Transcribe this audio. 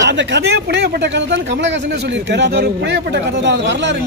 அந்த கதையே புனையப்பட்ட கதை தான் கமலஹாசனே சொல்லியிருக்காரு. அது ஒரு புனையப்பட்ட கதை தான், அது வரலாறு.